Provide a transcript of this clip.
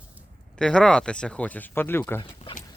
Ти гратися хочеш, падлюка.